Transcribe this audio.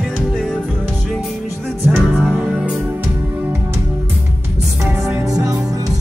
Can never change the tide. The spirits of the